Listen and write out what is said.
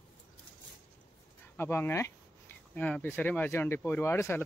അപ്പോൾ അങ്ങനെ പിസറിയും വായിച്ചുകൊണ്ട് ഇപ്പോൾ ഒരുപാട് സ്ഥലത്ത്.